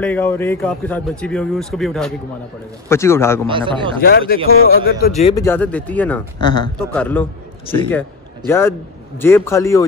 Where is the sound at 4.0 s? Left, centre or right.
Left.